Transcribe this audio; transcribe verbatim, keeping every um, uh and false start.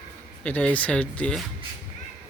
এটা এই সাইড দিয়ে।